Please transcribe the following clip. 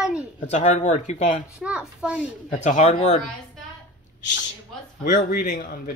It's a hard word. Keep going. It's not funny. It's a hard word. Shh. We're reading on video.